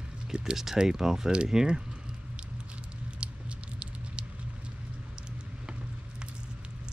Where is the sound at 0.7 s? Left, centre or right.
Centre.